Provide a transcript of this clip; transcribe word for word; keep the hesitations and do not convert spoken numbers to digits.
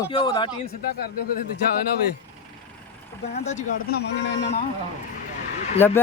گھیو دا ٹین سدھا کر دیو، کتے دوجا نہ ہووے۔ بہن دا جگاڑ بناواں گے نا ایہناں نال۔ لبھیا۔